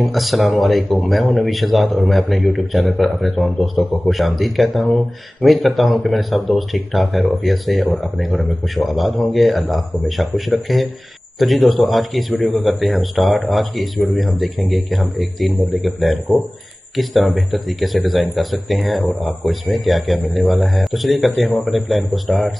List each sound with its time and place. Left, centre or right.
0.0 s speech: centre